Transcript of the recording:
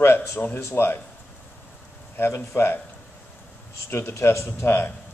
Threats on his life have in fact stood the test of time.